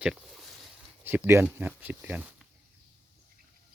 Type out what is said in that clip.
7 10 เดือนนะครับ10 เดือน